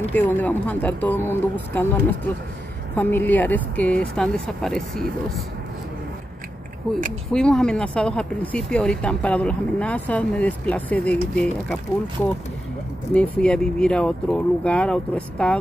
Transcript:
Donde vamos a andar todo el mundo buscando a nuestros familiares que están desaparecidos. Fuimos amenazados al principio, ahorita han parado las amenazas. Me desplacé de Acapulco, me fui a vivir a otro lugar, a otro estado.